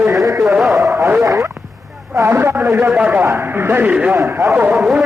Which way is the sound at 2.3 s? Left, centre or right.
Right.